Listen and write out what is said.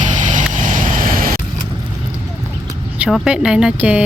Cho bé này nó chè.